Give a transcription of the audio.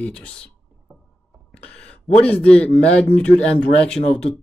Meters. What is the magnitude and direction of the